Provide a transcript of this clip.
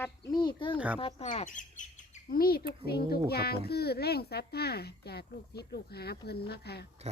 มีเทิง ครับ พระธาตุมีทุกสิ่งทุกอย่าง โอ้ครับผม คือแรงศรัทธาจากลูกศิษย์ลูกหาเพิ่นเนาะค่ะ